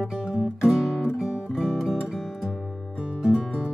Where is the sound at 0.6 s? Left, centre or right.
Centre.